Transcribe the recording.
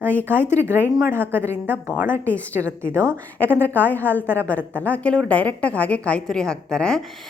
ಈ ಕಾಯಿ ತುರಿ ಗ್ರೈಂಡ್ ಮಾಡಿ ಹಾಕೋದ್ರಿಂದ ಭಾಳ ಟೇಸ್ಟ್ ಇರುತ್ತಿದು. ಯಾಕಂದರೆ ಕಾಯಿ ಹಾಲು ಥರ ಬರುತ್ತಲ್ಲ, ಕೆಲವರು ಡೈರೆಕ್ಟಾಗಿ ಹಾಗೆ ಕಾಯಿ ತುರಿ ಹಾಕ್ತಾರೆ.